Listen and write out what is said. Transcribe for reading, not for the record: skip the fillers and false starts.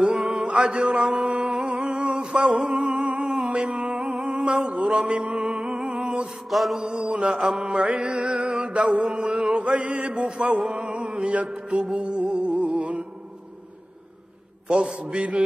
أجرا فهم من مغرم مثقلون أم عندهم الغيب فهم يكتبون. فاصبر.